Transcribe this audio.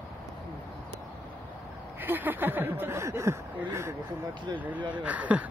降りるとこそんな綺麗に降りられないから。